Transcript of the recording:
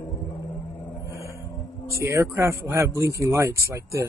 See, aircraft will have blinking lights like this.